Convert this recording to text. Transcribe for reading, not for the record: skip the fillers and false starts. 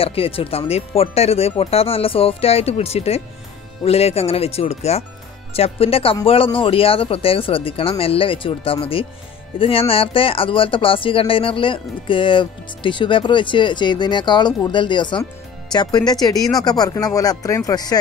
ഇറക്കി വെച്ച് കൊടുത്താൽ മതി. പൊട്ടരുത്, പൊട്ടാതെ നല്ല സോഫ്റ്റായിട്ട് പിടിച്ചിട്ട് ഉള്ളിലേക്ക് അങ്ങനെ വെച്ച് കൊടുക്കുക. ചപ്പിന്റെ കമ്പുകളൊന്നും ഒടിയാതെ പ്രത്യേകം ശ്രദ്ധിക്കണം. മെല്ലെ വെച്ച് കൊടുത്താൽ മതി. ഇത് ഞാൻ നേരത്തെ അതുപോലത്തെ പ്ലാസ്റ്റിക് കണ്ടെയ്നറിൽ ടിഷ്യൂ പേപ്പർ വെച്ച് ചെയ്തതിനേക്കാളും കൂടുതൽ ദിവസം ചപ്പിന്റെ ചെടിയിൽ നിന്നൊക്കെ പറിക്കണ പോലെ അത്രയും ഫ്രഷ്.